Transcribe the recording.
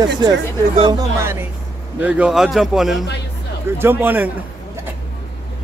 Yes, there you go. There you go. I'll jump on in. Jump on in.